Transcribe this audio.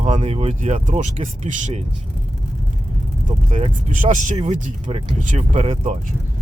Поганий водій, а трошки спішить. Тобто, як спішащий водій переключив передачу.